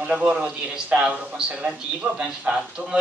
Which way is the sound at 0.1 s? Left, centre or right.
Centre.